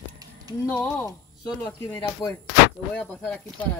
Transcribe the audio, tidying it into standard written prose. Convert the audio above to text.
No, solo aquí, mira, pues, lo voy a pasar aquí para.